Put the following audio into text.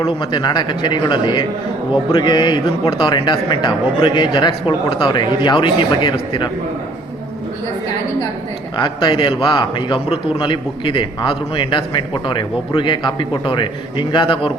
ಮತ್ತು ನಾಡ ಕಚೇರಿಗಳಲ್ಲಿ ಒಬ್ರಿಗೆ ಇದನ್ನು ಕೊಡ್ತಾವ್ರೆ ಎಂಡಾಸ್ಮೆಂಟ, ಒಬ್ರಿಗೆ ಜೆರಾಕ್ಸ್ಗಳು ಕೊಡ್ತಾವ್ರೆ. ಇದು ಯಾವ ರೀತಿ ಬಗೆಹರಿಸ್ತೀರಾ? ಈಗ ಸ್ಕ್ಯಾನಿಂಗ್ ಆಗ್ತಾ ಇದೆ. ಆಗ್ತಾ ಇದೆ ಅಲ್ವಾ? ಈಗ ಅಮೃತೂರ್ನಲ್ಲಿ ಬುಕ್ ಇದೆ, ಆದ್ರೂ ಎಂಡಾಸ್ಮೆಂಟ್ ಕೊಟ್ಟವ್ರೆ, ಒಬ್ರಿಗೆ ಕಾಪಿ ಕೊಟ್ಟವ್ರೆ. ಹಿಂಗಾದಾಗ ಅವ್ರು.